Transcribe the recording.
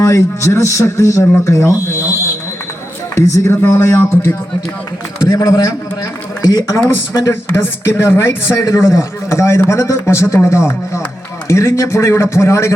ജനശക്തി നിർളക്കയോ TC ഗ്രന്ഥാലയ Kuttikol. പ്രിയമുള്ളവരെ, ഈ announcement ഡെസ്കിന്റെ right സൈഡിലുള്ളത്, അതായത് വലത് വശത്തുള്ളത് എരിഞ്ഞപ്പുഴയുടെ പോരാളികൾ.